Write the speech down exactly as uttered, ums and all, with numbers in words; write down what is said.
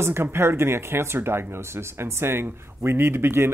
Doesn't compare to getting a cancer diagnosis and saying we need to begin.